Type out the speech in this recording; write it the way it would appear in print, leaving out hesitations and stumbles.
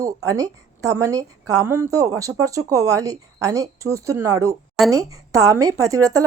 అని తమని కామంతో వశపరచుకోవాలి అని చూస్తున్నాడు. అని తామే పతివ్రతల.